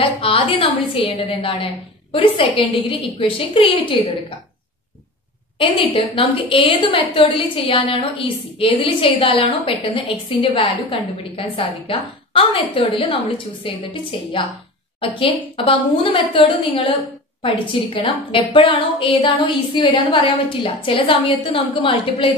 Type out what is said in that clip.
ആദ്യം നമ്മൾ ചെയ്യേണ്ടത് എന്താണ്? ഒരു second degree equation create ചെയ്തെടുക്കാം. എന്നിട്ട് നമുക്ക് ഏത് മെത്തേഡിൽ ചെയ്യാനാണോ ഈസി, ഏതിൽ ചെയ്താലാണോ പെട്ടെന്ന് എക്സിന്റെ വാല്യൂ കണ്ടുപിടിക്കാൻ സാധിക്കുക, ആ മെത്തേഡിൽ നമ്മൾ ചൂസ് ചെയ്തിട്ട് ചെയ്യാം. ഓക്കെ, അപ്പൊ ആ മൂന്ന് മെത്തേഡും നിങ്ങൾ പഠിച്ചിരിക്കണം. എപ്പോഴാണോ ഏതാണോ ഈസി വരിക എന്ന് പറയാൻ പറ്റില്ല. ചില സമയത്ത് നമുക്ക് മൾട്ടിപ്ലൈ.